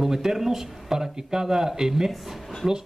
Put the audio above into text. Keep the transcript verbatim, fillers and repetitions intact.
Comprometernos para que cada mes los